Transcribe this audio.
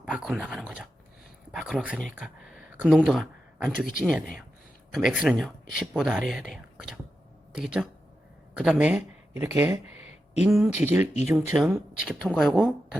밖으로 나가는 거죠. 밖으로 확산이니까. 그럼 농도가 안쪽이 진해야 돼요. 그럼 X는요, 10보다 아래여야 돼요. 그죠? 되겠죠? 그 다음에 이렇게 인지질 이중층 직접 통과하고.